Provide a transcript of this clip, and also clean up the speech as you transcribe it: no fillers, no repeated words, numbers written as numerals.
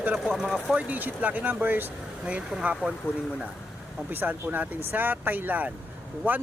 Ito na po ang mga 4-digit lucky numbers. Ngayon pong hapon, kunin mo na. Umpisahan po natin sa Thailand.